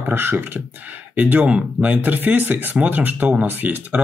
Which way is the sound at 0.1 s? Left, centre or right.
Right.